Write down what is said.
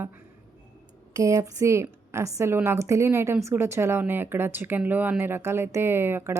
KFC, అస్సలు నాకు తెలియని ఐటమ్స్ కూడా చాలా ఉన్నాయి అక్కడ. చికెన్లో అన్ని రకాలైతే అక్కడ.